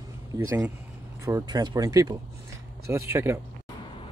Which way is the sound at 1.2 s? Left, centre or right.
Centre.